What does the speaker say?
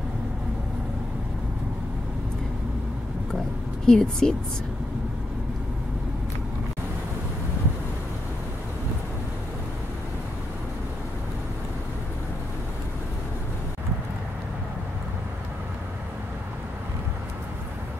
Got heated seats.